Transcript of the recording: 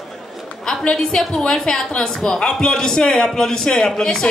Applaudissez pour Welfare Transport. Applaudissez, applaudissez, applaudissez.